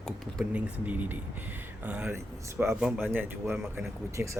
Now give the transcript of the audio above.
Aku pun pening sendiri di. Sebab abang banyak jual makanan kucing.